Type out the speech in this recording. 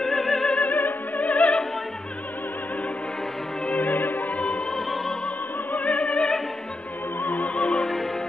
(no speech)